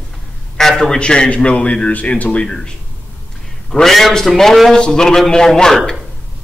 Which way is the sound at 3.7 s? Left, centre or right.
Centre.